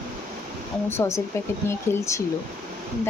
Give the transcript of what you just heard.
ও সসের প্যাকেট নিয়ে খেলছিল।